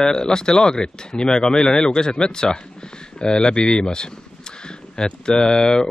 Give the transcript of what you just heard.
Lastelaagrit nimega Meil on elu keset metsa läbi viimas. Et